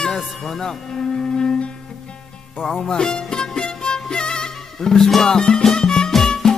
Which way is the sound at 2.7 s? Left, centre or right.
Left.